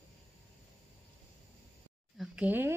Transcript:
Oke.